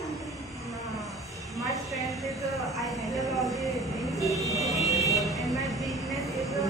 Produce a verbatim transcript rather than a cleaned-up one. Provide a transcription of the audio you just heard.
Uh, my strength is uh, I handle all the things easily, and my weakness is uh,